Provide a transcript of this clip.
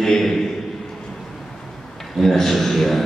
En la sociedad.